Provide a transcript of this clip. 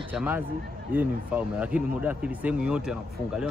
Chamazi yeye ni mfalme, lakini Mudathiri sehemu yote anakufunga. Leo.